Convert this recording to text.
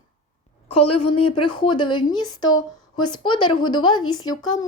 Коли вони приходили в місто, господар годував віслюка.